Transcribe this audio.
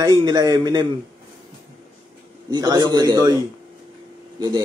Nila Eminem. Tsaka yung Dito ba si Kuya kay Doy. Kuya.